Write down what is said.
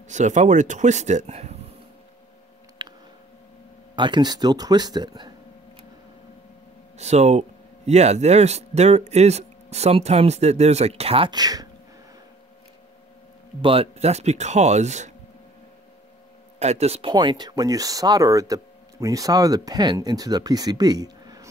So if I were to twist it, I can still twist it. So yeah, there is sometimes that there's a catch, but that's because at this point when you solder the pin into the PCB,